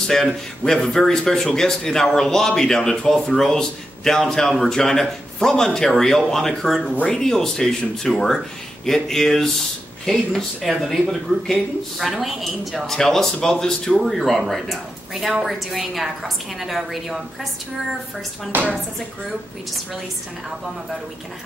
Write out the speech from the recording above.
And we have a very special guest in our lobby down at 12th and Rose, downtown Regina, from Ontario, on a current radio station tour. It is Cadence, and the name of the group, Cadence? Runaway Angel. Tell us about this tour you're on right now. Right now we're doing a Cross Canada Radio and Press Tour, first one for us as a group. We just released an album about a week and a